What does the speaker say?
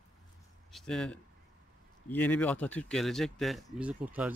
İşte yeni bir Atatürk gelecek de bizi kurtaracak.